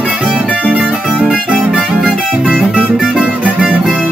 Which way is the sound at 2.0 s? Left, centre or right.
Centre.